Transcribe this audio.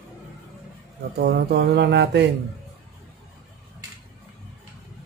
So, tono-tono lang natin.